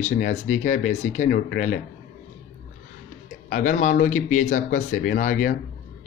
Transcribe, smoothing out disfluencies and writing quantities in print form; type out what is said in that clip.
Acidic है, basic है, neutral है। अगर मान लो कि पीएच आपका 7 आ गया।